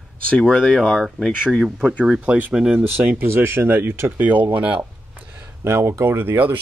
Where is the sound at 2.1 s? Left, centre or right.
Right.